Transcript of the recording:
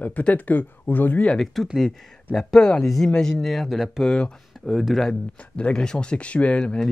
Peut-être qu'aujourd'hui, avec toute la peur, les imaginaires de la peur, de l'agression sexuelle,